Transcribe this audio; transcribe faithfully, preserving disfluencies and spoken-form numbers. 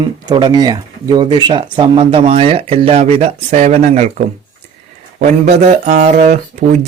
തുടങ്ങിയ ജ്യോതിഷ സംബന്ധമായ എല്ലാവിധ സേവനങ്ങൾക്കും ഒൻപത് ആറ് പൂജ്യം.